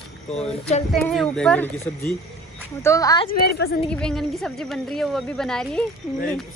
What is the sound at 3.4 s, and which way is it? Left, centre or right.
Speech, left.